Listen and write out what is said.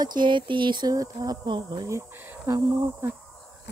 揭谛斯陀婆耶，南无。